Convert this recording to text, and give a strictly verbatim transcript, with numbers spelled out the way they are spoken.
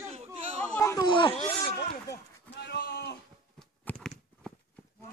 Quando?